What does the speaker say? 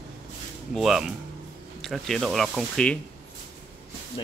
Bù ẩm, các chế độ lọc không khí.